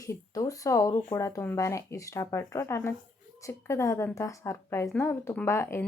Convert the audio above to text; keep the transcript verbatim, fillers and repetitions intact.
ಇತ್ತು. ಸೊ ಅವರು ಕೂಡ ತುಂಬಾ ಇಷ್ಟಪಟ್ಟರು. ನನ್ನ ಚಿಕ್ಕದಾದಂಥ ಸರ್ಪ್ರೈಸ್ನ ಅವರು ತುಂಬ.